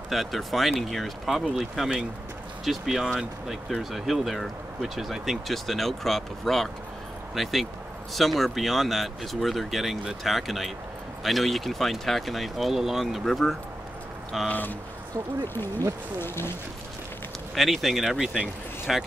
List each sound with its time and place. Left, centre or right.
0.1 s speech: centre
14.5 s speech: left
17.6 s speech: centre